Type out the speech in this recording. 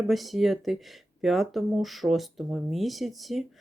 Сіяти в п'ятому-шостому місяці.